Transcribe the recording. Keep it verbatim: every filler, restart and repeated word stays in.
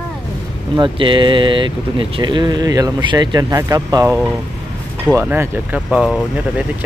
Nó chế của tụi này chữ giờ là một xe chân hai cá bầu của nè, cho cá bầu nhớ là bé.